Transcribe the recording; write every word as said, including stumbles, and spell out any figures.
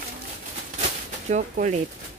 Chocolate.